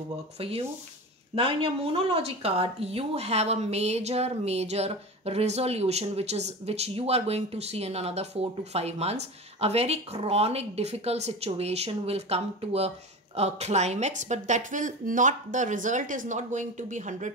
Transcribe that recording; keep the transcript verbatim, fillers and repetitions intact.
Work for you. Now in your Moonology card, you have a major, major resolution, which is which you are going to see in another four to five months. A very chronic, difficult situation will come to a, a climax, but that will not, the result is not going to be hundred.